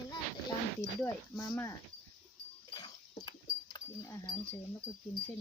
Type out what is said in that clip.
ตามติดด้วยมาม่า กินอาหารเสริมแล้วก็กินเส้น